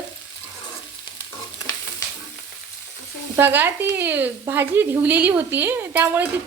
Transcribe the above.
बघा, ती भाजी ठेवलेली होती, त्यामुळे ती.